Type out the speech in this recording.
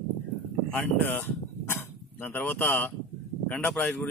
And దాని తర్వాత గండా project.